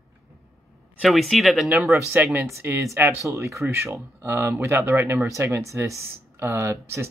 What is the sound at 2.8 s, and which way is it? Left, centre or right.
Speech, right.